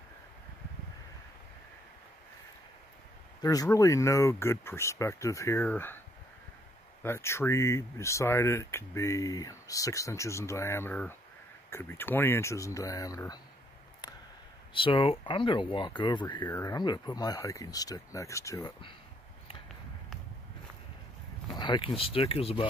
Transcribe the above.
There's really no good perspective here. That tree beside it could be 6 inches in diameter, could be 20 inches in diameter. So I'm going to walk over here and I'm going to put my hiking stick next to it. My hiking stick is about